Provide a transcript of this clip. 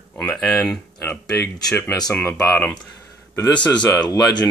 on the end and a big chip miss on the bottom. But this is a legend.